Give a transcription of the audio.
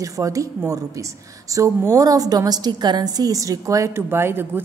For the more rupees. So more of domestic currency is required to buy the goods.